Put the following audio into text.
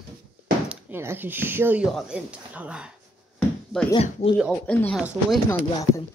And I can show you all the inside. Hold on. But yeah, we are in the house. We're waiting on the bathroom.